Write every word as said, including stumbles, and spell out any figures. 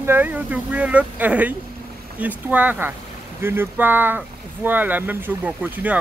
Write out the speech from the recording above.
Œil, on ouvrir l'autre œil, histoire de ne pas voir la même chose. Bon, continuer à